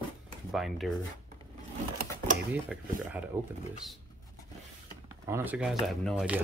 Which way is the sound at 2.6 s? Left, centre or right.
Centre.